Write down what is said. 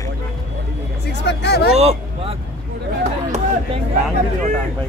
Six pack काय भाई? टांग भी दियो, टांग भाई।